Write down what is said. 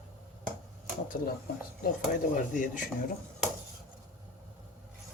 Hatırlatmakta fayda var diye düşünüyorum.